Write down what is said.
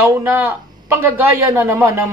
Na panggagaya na naman ng